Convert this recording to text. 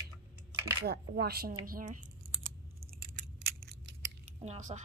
the washing in here. And I also